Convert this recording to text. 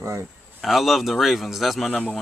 Right. I love the Ravens. That's my number one.